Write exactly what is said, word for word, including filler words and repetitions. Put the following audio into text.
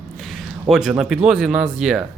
Отже, на підлозі у нас є.